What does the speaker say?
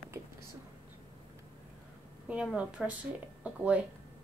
Get this. I'm gonna press it. Look away.